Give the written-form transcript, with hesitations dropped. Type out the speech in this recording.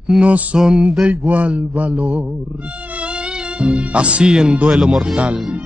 No son de igual valor. Así en duelo mortal.